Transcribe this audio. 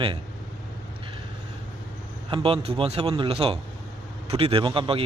한 번, 두 번, 세 번 눌러서 불이 네 번 깜빡이.